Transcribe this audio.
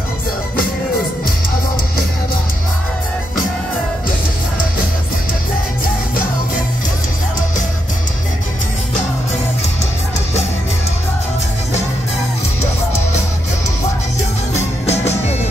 (no speech)